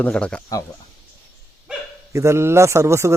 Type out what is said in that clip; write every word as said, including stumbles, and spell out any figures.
ഒന്ന് കിടക്കാം. ആ ഉവ്വ. ഇതെല്ലാം സർവ്വസുഖ.